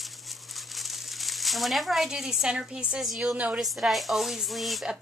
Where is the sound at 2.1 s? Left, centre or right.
Centre.